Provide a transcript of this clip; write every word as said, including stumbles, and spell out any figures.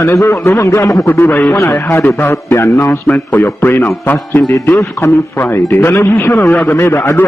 Na zo domin gaya muku ku duba Yesu. When I heard about the announcement for your praying and fasting, the days coming Friday, Da na ji sanarwa game da addu'a.